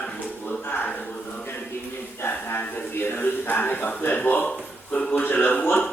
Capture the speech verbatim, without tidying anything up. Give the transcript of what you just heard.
หัวใต้ตำบลหนองแก้งคิงเนี่ยจัดงานเกษียณอายุราชการให้กับเพื่อนผมคุณครูเฉลิมวุฒิ